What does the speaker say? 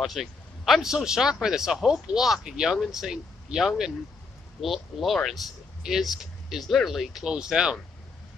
Watching. I'm so shocked by this. A whole block of Yonge and Lawrence is literally closed down.